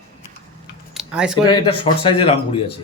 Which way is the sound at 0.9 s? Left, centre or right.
Centre.